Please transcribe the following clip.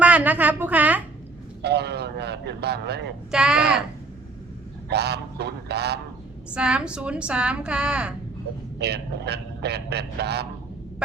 บ้านนะคะปู่คะ เออเปลี่ยนบ้านเลย จ้า 303 303ค่ะ 8 8 8 3